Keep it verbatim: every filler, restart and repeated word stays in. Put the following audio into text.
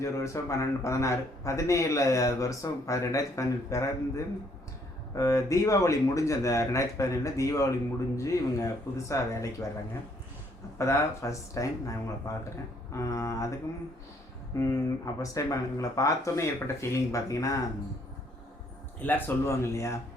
ஒரு வருஷம் பன்னெண்டு பதினாறு பதினேழு வருஷம் ப- ரெண்டாயிரத்தி பதினேழு பிறந்து அஹ், தீபாவளி முடிஞ்சு, அந்த ரெண்டாயிரத்தி பதினேழில் தீபாவளி முடிஞ்சு இவங்க புதுசாக வேலைக்கு வர்றாங்க. அப்போ தான் ஃபஸ்ட் டைம் நான் இவங்களை பார்க்குறேன். அதுக்கும் ஃபஸ்ட் டைம் இவங்களை பார்த்தோன்னே ஏற்பட்ட ஃபீலிங் பார்த்தீங்கன்னா, எல்லோரும் சொல்லுவாங்க இல்லையா?